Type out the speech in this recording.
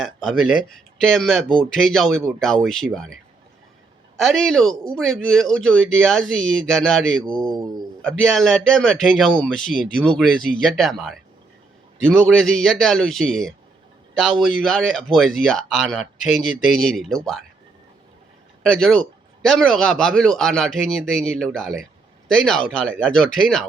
ဘာဖြစ်လဲတည့်မတ်ဖို့ထိန်းကျောင်းဖို့တာဝန်ရှိပါတယ်အဲ့ဒီလိုဥပဒေပြုရေးအုပ်ချုပ်ရေးတရားစီရင်ကဏ္ဍတွေကိုအပြန်အလှန်တည့်မတ်ထိန်းကျောင်းမှုမရှိရင်ဒီမိုကရေစီရပ်တန့်ပါတယ်ဒီမိုကရေစီရပ်တန့်လို့ရှိရင်တာဝန်ယူရတဲ့အဖွဲ့အစည်းကအာဏာထိန်းခြင်းသိမ်းခြင်းတွေလုပ်ပါတယ်အဲ့တော့ကျွန်တော်တို့တပ်မတော်ကဘာဖြစ်လို့အာဏာထိန်းခြင်းသိမ်းခြင်းလုပ်တာလဲသိမ်းတာကိုထားလိုက်ဒါကျွန်တော်ထိန်းတာ။